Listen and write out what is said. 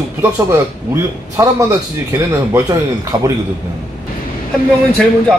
부닥쳐봐야 우리 사람만 다치지 걔네는 멀쩡히 가버리거든 그냥. 한 명은 제일 먼저.